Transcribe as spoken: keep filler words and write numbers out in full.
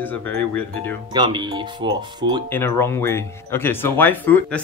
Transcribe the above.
It's a very weird video. It's gonna be full of food. In a wrong way. Okay, so why food? There's